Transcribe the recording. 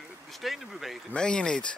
De stenen bewegen. Meen je niet?